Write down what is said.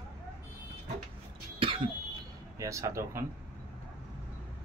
এয়া চাদৰখন।